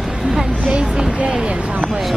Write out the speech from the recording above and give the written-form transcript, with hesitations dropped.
看 JCJ 演唱会。